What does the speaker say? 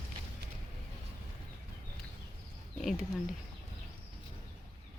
ఇదిగోండి.